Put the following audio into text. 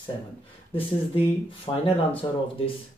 7. This is the final answer of this.